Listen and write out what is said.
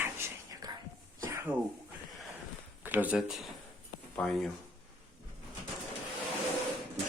Her şey yakar. Yahu. Klozet, banyo.